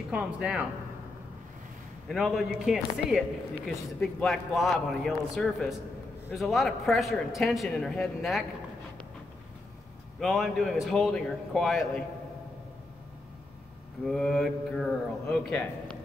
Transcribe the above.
She calms down. And although you can't see it because she's a big black blob on a yellow surface, there's a lot of pressure and tension in her head and neck. And all I'm doing is holding her quietly. Good girl. Okay.